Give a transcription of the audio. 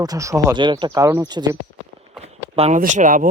ওঠা সহজ। এর একটা কারণ হচ্ছে যে বাংলাদেশের আবহাওয়া।